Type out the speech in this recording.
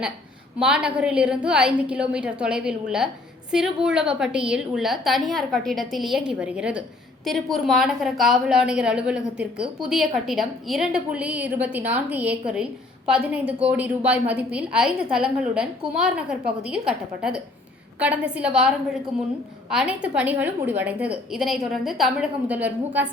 மாநகரிலிருந்து 5 kilometre தொலைவில் உள்ள சிறுபூலவப்பட்டியில் உள்ள தனியார் கட்டிடத்தில் இயங்கி வருகிறது. திருப்பூர் மாநகர காவல் ஆணையர் அலுவலகத்திற்கு புதிய கட்டிடம் 2.24 ஏக்கரில் 15 கோடி ரூபாய் மதிப்பில் 5 தளங்களுடன் குமார் நகர் பகுதியில் கட்டப்பட்டது. கடந்த சில வாரங்களுக்கு முன் அனைத்து பணிகளும் முடிவடைந்தது. இதனைத் தொடர்ந்து தமிழக முதல்வர் மு.க.